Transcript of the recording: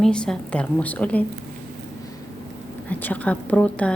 Misa, thermos ulit. At saka prutas.